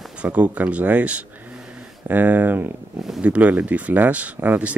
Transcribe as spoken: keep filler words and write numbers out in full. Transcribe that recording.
Φακό Carl Zeiss, ε, διπλό ελ ι ντι flash, αλλά.